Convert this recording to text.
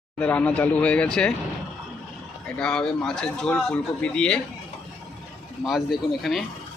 রান্না চালু হয়ে গেছে। এটা হবে মাছের ঝোল ফুলকপি দিয়ে। মাছ দেখুন এখানে।